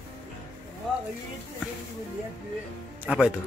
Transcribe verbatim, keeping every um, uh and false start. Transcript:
Apa itu?